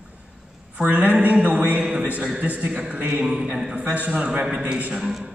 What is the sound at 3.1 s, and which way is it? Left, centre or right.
A man's voice, centre.